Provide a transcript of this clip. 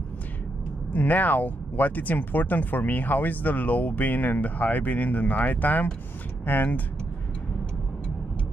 Now, what is important for me, how is the low beam and the high beam in the nighttime, and